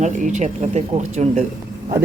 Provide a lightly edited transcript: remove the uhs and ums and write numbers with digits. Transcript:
ഈ ക്ഷേത്രത്തെക്കുറിച്ചുണ്ട്.